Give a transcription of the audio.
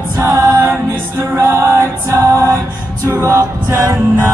Time is the right time to rock the night.